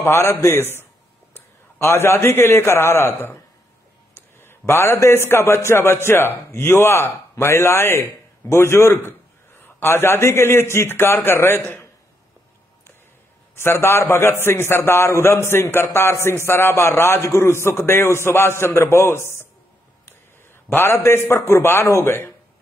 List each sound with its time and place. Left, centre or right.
0.0 s a man's voice: left
1.8 s a man's voice: left
4.1 s a sound: left
5.3 s a man's voice: left
13.6 s a man's voice: left
20.7 s a man's voice: left